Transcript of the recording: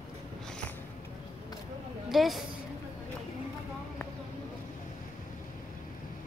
This.